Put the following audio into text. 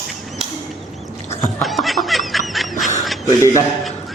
Pwede na.